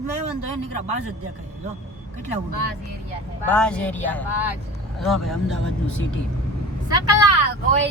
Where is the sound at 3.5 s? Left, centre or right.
Centre.